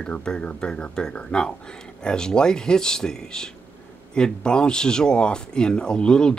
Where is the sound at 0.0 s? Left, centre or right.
Centre.